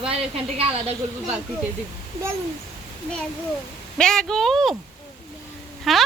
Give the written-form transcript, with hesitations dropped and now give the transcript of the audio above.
আবার এখান থেকে আলাদা করবো, বালতিতে দিব। বেগুন। বেগুন। বেগম। হ্যাঁ।